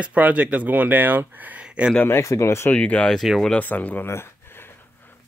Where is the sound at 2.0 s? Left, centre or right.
Left.